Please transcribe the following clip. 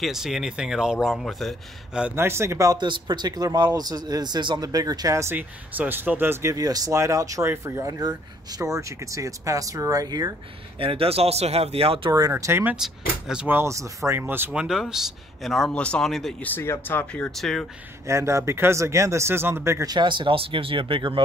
Can't see anything at all wrong with it. Nice thing about this particular model is on the bigger chassis, so it still does give you a slide out tray for your under storage. You can see it's passed through right here. And it does also have the outdoor entertainment, as well as the frameless windows and armless awning that you see up top here too. And because again, this is on the bigger chassis, it also gives you a bigger motor.